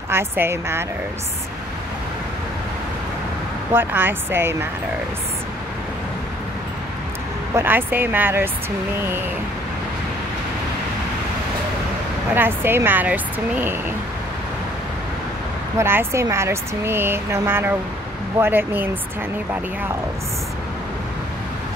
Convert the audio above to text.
I say matters. What I say matters. What I say matters to me. What I say matters to me. What I say matters to me, no matter what it means to anybody else.